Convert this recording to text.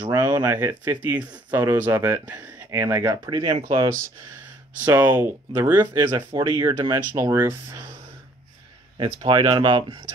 Drone, I hit 50 photos of it, and I got pretty damn close. So the roof is a 40-year dimensional roof. It's probably done about